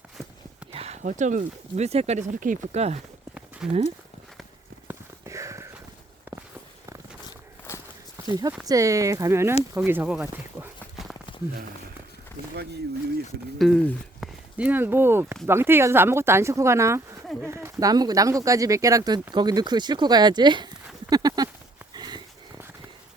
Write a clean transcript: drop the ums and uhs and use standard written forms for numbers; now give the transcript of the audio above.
야, 어쩜 물 색깔이 저렇게 이쁠까? 응? 좀 협재 가면은 거기 저거 같아. 꼭. 동강이 유유히 흐르는. 니는 뭐 망태기 가서 아무것도 안 싣고 가나? 나무까지 몇 개락도 거기 넣고 싣고 가야지.